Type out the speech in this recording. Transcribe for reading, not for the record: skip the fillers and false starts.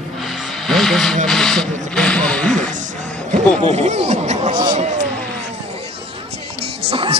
Ray doesn't have any trouble with the go pedal either. He's